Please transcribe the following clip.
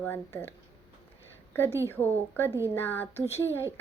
अवांतर. कधी हो कधी ना तुझे.